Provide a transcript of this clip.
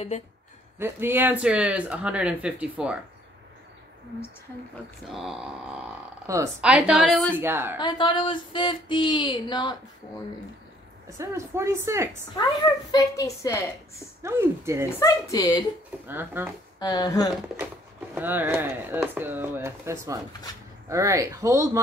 The answer is 154. It was $10 off. Close. I thought it was cigar. I thought it was 50, not 40. I said it was 46. I heard 56. No, you didn't. Yes, I did. Uh-huh. Uh-huh. All right, let's go with this one. All right, hold my.